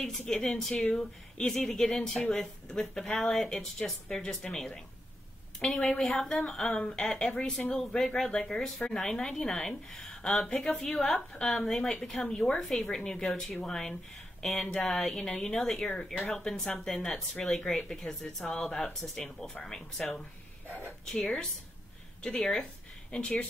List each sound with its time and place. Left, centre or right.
0.3 s a woman's voice: centre
15.9 s a woman's voice: centre
22.2 s a woman's voice: centre